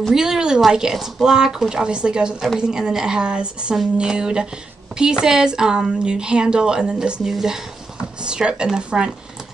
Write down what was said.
Really, really like it. It's black, which obviously goes with everything, and then it has some nude pieces, nude handle, and then this nude strip in the front.